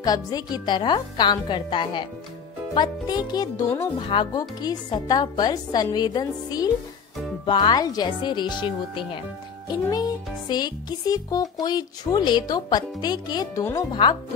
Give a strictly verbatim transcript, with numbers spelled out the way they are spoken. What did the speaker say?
कब्जे की तरह काम करता है। पत्ते के दोनों भागों की सतह पर संवेदनशील बाल जैसे रेशे होते हैं। इनमें से किसी को कोई छू ले तो पत्ते के दोनों भाग।